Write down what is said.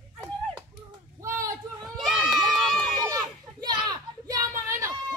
Wow, ya, ya, mana?